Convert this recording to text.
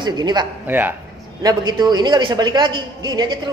Gini Pak. Ya. Nah begitu ini nggak bisa balik lagi, gini aja terus.